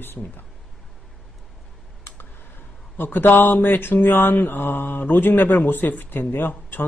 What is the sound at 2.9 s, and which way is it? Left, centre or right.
Speech, left.